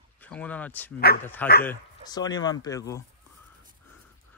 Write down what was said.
평온한 아침입니다. 다들 써니만 빼고.